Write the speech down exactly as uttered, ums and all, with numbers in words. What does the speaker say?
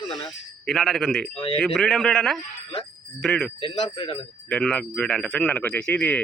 ఈనాడానికి ఉంది. ఈ బ్రీడ్ ఏం బ్రీడ్ అన్న? Breed? Denmark breed అనేది. డెన్మార్క్ బ్రీడ్ అంటే ఫ్రెండ్ మనకు వచ్చేసి ఇది.